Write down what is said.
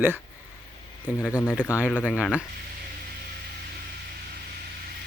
തെങ്ങിലൊക്കെ നന്നായിട്ട് കായുള്ള തെങ്ങാണ്.